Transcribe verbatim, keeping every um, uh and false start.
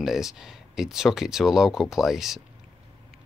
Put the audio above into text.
Is he took it to a local place.